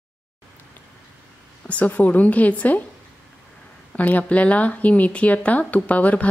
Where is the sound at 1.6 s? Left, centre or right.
Centre.